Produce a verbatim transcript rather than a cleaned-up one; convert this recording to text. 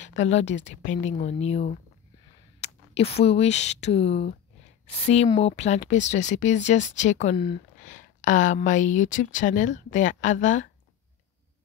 The Lord is depending on you. If we wish to see more plant-based recipes, just check on uh, my YouTube channel. There are other.